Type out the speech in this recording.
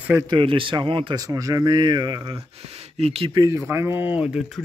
En fait, les servantes, elles sont jamais équipées vraiment de tous.